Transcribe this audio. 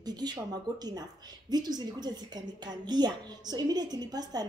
Pigishwa magoti na vitu zilikuja zikanikalia. So immediately pastor.